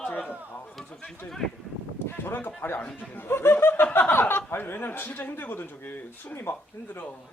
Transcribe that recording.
아, 건성 진짜 힘들다. 저러니까 발이 안 움직이는 거야. 아니 왜냐면 진짜 힘들거든 저게. 숨이 막 힘들어.